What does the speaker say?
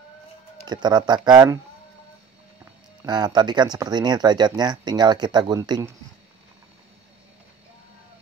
Kita ratakan. Nah, tadi kan seperti ini derajatnya, tinggal kita gunting.